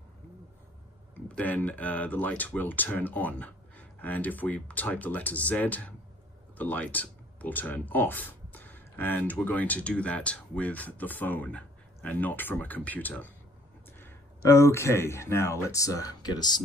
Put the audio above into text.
then the light will turn on. And if we type the letter Z, the light will turn off. And we're going to do that with the phone and not from a computer. Okay, now let's get a